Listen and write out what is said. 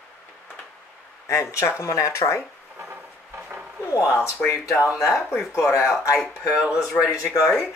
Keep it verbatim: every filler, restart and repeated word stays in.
And chuck them on our tray. Once we've done that, we've got our eight perlers ready to go.